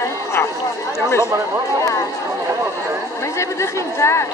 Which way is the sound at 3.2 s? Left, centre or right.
Left.